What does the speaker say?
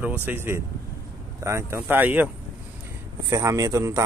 Pra vocês verem, tá? Então tá aí, ó. A ferramenta não tá